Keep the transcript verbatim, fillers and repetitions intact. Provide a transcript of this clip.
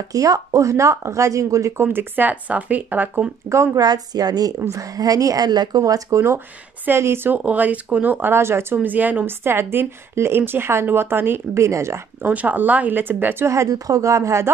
وهنا غادي نقول لكم ديك الساعة صافي راكم congrats، يعني هنيئا لكم، غتكونوا ساليتو وغادي تكونوا راجعتوا مزيان ومستعدين للامتحان الوطني بنجاح. وان شاء الله الا تبعتوا هذا ال programme هذا.